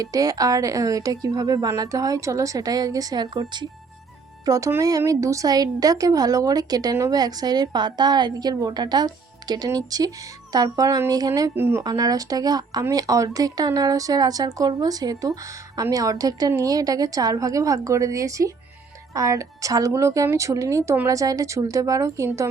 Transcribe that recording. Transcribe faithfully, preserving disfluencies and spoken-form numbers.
কেটে আর এটা কিভাবে বানাতে হয় চলো সেটাই আজকে শেয়ার করছি। প্রথমেই আমি দু সাইডটাকে ভালো করে কেটে নেবো, এক সাইডের পাতা আর এদিকের বোটাটা কেটে নিচ্ছি। তারপর আমি এখানে আনারসটাকে আমি অর্ধেকটা আনারসের আচার করব, সেহেতু আমি অর্ধেকটা নিয়ে এটাকে চার ভাগে ভাগ করে দিয়েছি। আর ছালগুলোকে আমি ছুলিনি, তোমরা চাইলে ছুলতে পারো, কিন্তু।